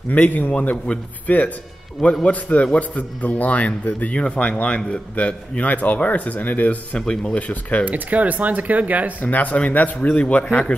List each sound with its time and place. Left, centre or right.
0.1 s speech: left
0.5 s a man's voice: left
7.0 s a man's voice: centre
7.8 s speech: right
9.2 s speech: left